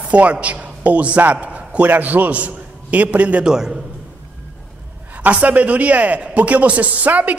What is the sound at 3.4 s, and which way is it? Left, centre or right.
Speech, centre.